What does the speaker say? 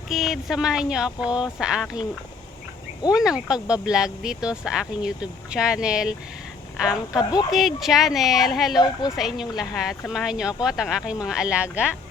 Kids, samahan niyo ako sa aking unang pagbablog dito sa aking YouTube channel, ang Kabukid Channel. Hello po sa inyong lahat. Samahan niyo ako at ang aking mga alaga.